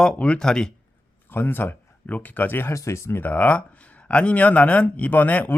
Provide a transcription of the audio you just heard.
울타리 건설 이렇게까지 할 수 있습니다. 아니면 나는 이번에